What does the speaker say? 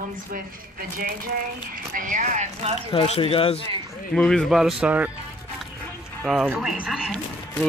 With the JJ? Yeah, it's not. Actually, guys, movie's about to start. Oh, wait, is that him?